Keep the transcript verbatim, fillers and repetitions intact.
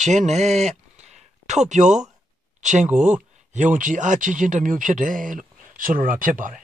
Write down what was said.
ခြင်းနဲ့ထုတ်ပြောခြင်းကိုယုံကြည်အားကြီးခြင်းတစ်မျိုးဖြစ်တယ်လို့ဆိုလိုတာဖြစ်ပါတယ်။